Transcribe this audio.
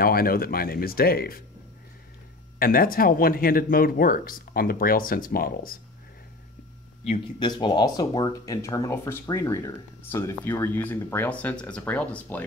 Now I know that my name is Dave. And that's how one-handed mode works on the BrailleSense models. This will also work in Terminal for Screen Reader, so that if you are using the BrailleSense as a Braille display